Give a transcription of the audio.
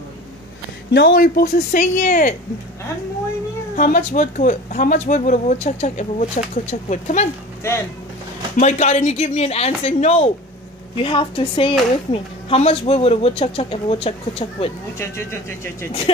No, you're supposed to say it. I have no idea. How much wood would a woodchuck chuck if a woodchuck could chuck wood? Come on. 10. My God, and you give me an answer. No. You have to say it with me. How much wood would a woodchuck chuck if a woodchuck could chuck wood? Woodchuck, chuck, chuck, chuck, chuck, chuck.